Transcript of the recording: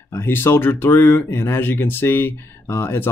He soldiered through, and as you can see, it's